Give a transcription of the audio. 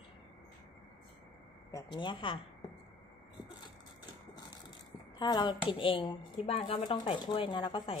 แบบนี้ค่ะ ถ้าเรากินเองที่บ้านก็ไม่ต้องใส่ถ้วยนะเราก็ใส่